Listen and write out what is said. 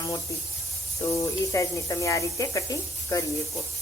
મોટી, તો એ સાઈઝની તમે આ રીતે કટિંગ કરી શકો.